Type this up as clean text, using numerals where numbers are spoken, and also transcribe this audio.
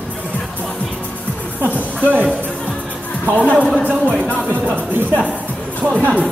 对，考验我们张伟大哥的创意。